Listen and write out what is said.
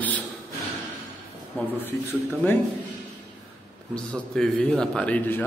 Móvel fixo aqui também. Temos essa TV na parede já.